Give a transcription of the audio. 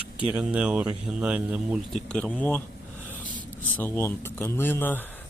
Шкіряне оригінальне мультикермо, салон тканина.